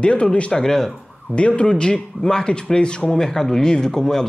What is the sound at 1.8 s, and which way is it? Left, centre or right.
Speech, centre.